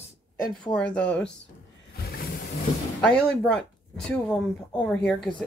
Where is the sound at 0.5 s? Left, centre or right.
Centre.